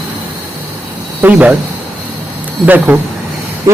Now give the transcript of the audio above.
এইবার দেখো।